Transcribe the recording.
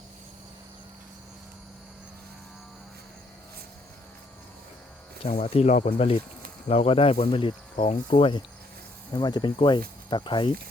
จังหวะที่รอผลผลิต เราก็ได้ผลผลิตของกล้วย ไม่ว่าจะเป็นกล้วยตะไคร้